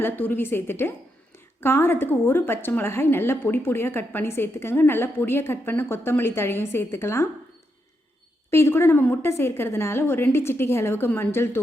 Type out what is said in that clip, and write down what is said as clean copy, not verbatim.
நல்லா துருவி சேர்த்துட்டு காரத்துக்கு ஒரு பச்சை மிளகாய் நல்லா பொடி பொடியாக கட் பண்ணி சேர்த்துக்கோங்க. நல்லா பொடியாக கட் பண்ண கொத்தமல்லி தழையும் சேர்த்துக்கலாம். இப்போ இது கூட நம்ம முட்டை சேர்க்கறதுனால ஒரு 2 சிட்டிகை அளவுக்கு மஞ்சள் தூள்.